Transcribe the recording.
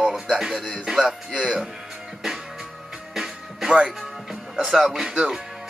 All of that that is left, yeah. Right. That's how we do.